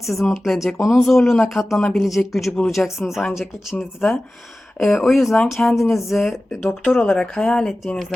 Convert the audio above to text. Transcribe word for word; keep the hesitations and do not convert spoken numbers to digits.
Sizi mutlu edecek. Onun zorluğuna katlanabilecek gücü bulacaksınız ancak içinizde. E, o yüzden kendinizi doktor olarak hayal ettiğinizde.